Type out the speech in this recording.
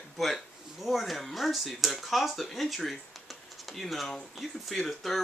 But Lord have mercy, the cost of entry, you know, you could feed a third